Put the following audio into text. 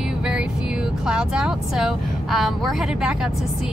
Very few clouds out, so we're headed back up to see